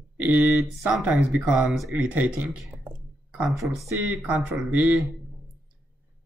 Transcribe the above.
It sometimes becomes irritating. Control C, Control V.